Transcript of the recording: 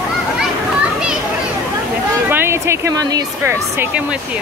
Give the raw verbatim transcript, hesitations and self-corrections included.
Why don't you take him on these first? Take him with you.